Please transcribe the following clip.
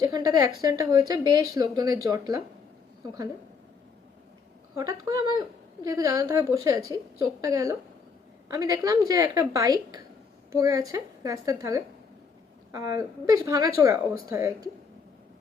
যেখানটাতে অ্যাক্সিডেন্টটা হয়েছে বেশ লোকজনের জটলা ওখানে। হঠাৎ করে আমার, যেহেতু জানালার ধারে বসে আছি, চোখটা গেল, আমি দেখলাম যে একটা বাইক পড়ে আছে রাস্তার ধারে, আর বেশ ভাঙাচোরা অবস্থায় আর কি।